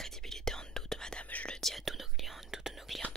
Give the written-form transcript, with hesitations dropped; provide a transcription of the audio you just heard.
crédibilité en doute, madame. Je le dis à tous nos clients, toutes nos clientes.